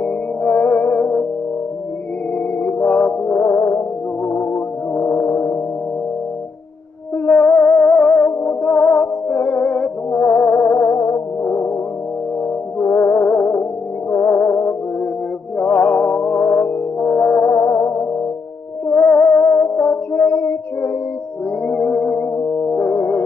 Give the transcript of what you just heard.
Mila Domnului. Lăudați pe Domnul, domnilor în viață, toți acei ce-i sunteți.